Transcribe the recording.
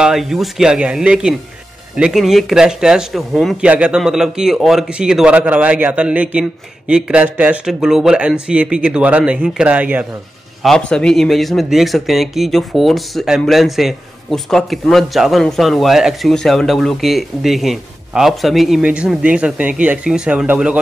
Use किया गया है। लेकिन ये crash test home किया गया था, मतलब कि और किसी के द्वारा करवाया गया था, लेकिन ये crash test global NCAP के द्वारा नहीं कराया गया था। आप सभी इमेजेस में देख सकते हैं कि जो फोर्स एम्बुलेंस है उसका कितना ज़्यादा नुकसान हुआ है XUV 700 के। देखें, आप सभी इमेजेस में देख सकते हैं कि XUV 700 का।